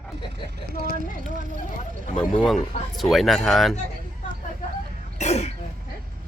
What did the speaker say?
มะม่วงสวยน่าทาน